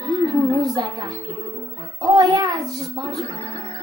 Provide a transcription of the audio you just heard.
Who's that guy? Oh yeah, it's just Bowser.